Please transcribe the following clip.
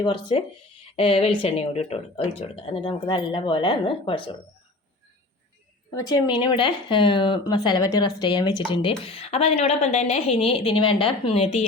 കുറച്ച് വെളിച്ചെണ്ണയും കൂടി ഒഴിച്ചു കൊടുക്കുക. എന്നിട്ട് നമുക്ക് നല്ല പോലെ ഒന്ന് കുഴച്ച് കൊടുക്കാം. അപ്പോൾ ചെമ്മീൻ ഇവിടെ മസാല പറ്റി റെസ്റ്റ് ചെയ്യാൻ വെച്ചിട്ടുണ്ട്. അപ്പോൾ അതിനോടൊപ്പം തന്നെ ഇനി ഇതിന് വേണ്ട തീ.